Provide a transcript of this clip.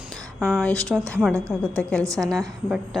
ಎಷ್ಟು ಅಂತ ಮಾಡೋಕ್ಕಾಗುತ್ತೆ ಕೆಲಸನ, ಬಟ್.